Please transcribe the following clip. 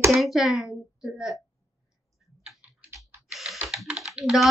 Centre.